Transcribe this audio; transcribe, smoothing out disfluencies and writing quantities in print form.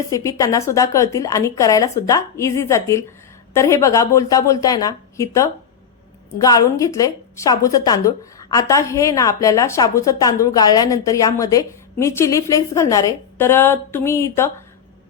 Recipe त्यांना सुद्धा कळतील आणि करायला सुद्धा इझी जातील. तर हे बघा, बोलता बोलताय ना इथं गाळून घेतले शाबूचं तांदूळ. आता हे ना आपल्याला शाबूचं तांदूळ गाळल्यानंतर यामध्ये मी चिली फ्लेक्स घालणार आहे. तर तुम्ही इथं